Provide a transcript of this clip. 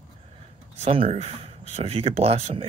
Sunroof. So if you could blast some